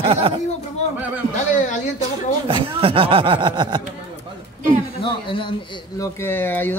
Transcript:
Ahí, por favor. Dale aliento, por favor. No, lo que ayuda.